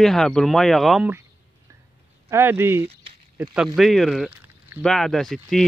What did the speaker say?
بالمية غمر. ادي التقدير بعد 60.